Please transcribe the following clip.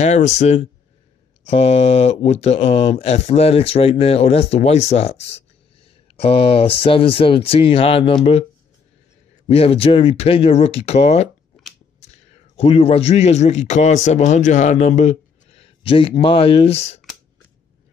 Harrison with the Athletics right now. Oh, that's the White Sox. 717 high number. We have a Jeremy Pena rookie card. Julio Rodriguez rookie card, 700 high number. Jake Myers.